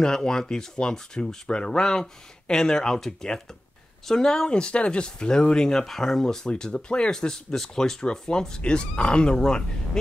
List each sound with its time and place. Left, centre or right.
0.0 s speech: centre
6.5 s speech: left
7.1 s speech: centre